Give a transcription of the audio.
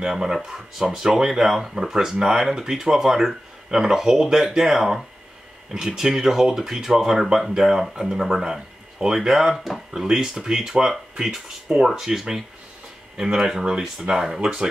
Now so I'm still holding it down. I'm going to press 9 on the P1200, and I'm going to hold that down and continue to hold the P1200 button down on the number 9. Holding down, release the P4, excuse me, and then I can release the 9. It looks like